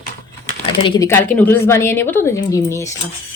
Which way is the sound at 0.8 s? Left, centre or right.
Centre.